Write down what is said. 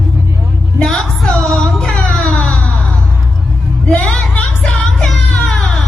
นับสองค่ะ และนับสามค่ะ